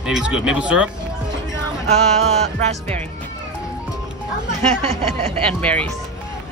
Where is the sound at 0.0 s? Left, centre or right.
Centre.